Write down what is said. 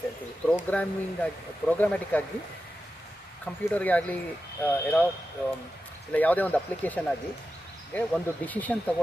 ಹೇಳ್ತೀವಿ. ಪ್ರೋಗ್ರಾಮಿಂಗ್ ಆಗಿ, ಪ್ರೋಗ್ರಾಮ್ಯಾಟಿಕ್ ಆಗಿ ಕಂಪ್ಯೂಟರ್ಗೆ ಆಗಲಿ ಏನೋ ಇಲ್ಲ ಯಾವುದೇ ಒಂದು ಅಪ್ಲಿಕೇಶನ್ ಆಗಿ ಒಂದು ಡಿಸಿಷನ್.